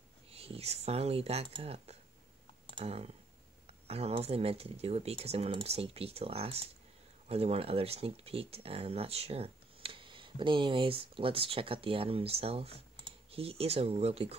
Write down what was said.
He's finally back up. I don't know if they meant to do it because they want him sneak peek to last, or they want other sneak peeked. I'm not sure. But anyways, let's check out the Atom himself. He is a really cool.